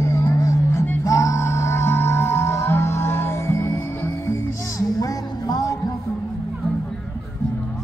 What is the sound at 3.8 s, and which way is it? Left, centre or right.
Music, left.